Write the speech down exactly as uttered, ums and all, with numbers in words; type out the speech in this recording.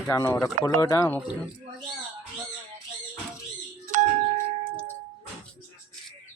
জানো, ওটা খোলো, ওটা মুখটা।